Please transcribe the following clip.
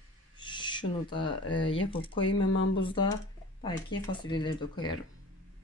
Şunu da yapıp koyayım hemen buzluğa. Belki fasulyeleri de koyarım.